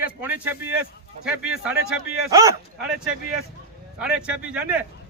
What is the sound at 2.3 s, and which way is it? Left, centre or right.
Speech, centre.